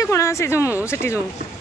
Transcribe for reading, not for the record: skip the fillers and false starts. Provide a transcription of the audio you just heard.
କ'ଣ ସେ ଯୋଉ ସେଠି ଯୋଉ।